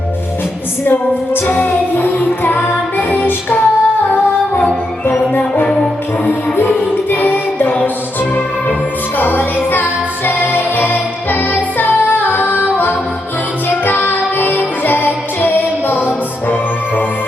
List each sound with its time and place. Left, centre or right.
0.9 s music: left
6.2 s music: left
9.1 s music: left